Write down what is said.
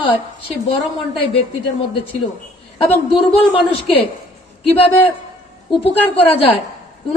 হয়, সে বড় মনটাই ব্যক্তিটার মধ্যে ছিল। এবং দুর্বল মানুষকে কিভাবে উপকার করা যায়।